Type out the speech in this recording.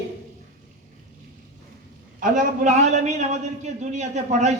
আল্লাহ রাব্বুল আলামিন আমাদেরকে দুনিয়াতে পাঠাইছেন।